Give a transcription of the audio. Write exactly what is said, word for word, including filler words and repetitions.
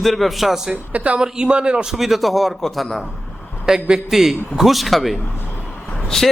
ব্যবসা আছে, এতে আমার ইমানের অসুবিধা তো হওয়ার কথা না। এক ব্যক্তি ঘুষ খাবে, সে।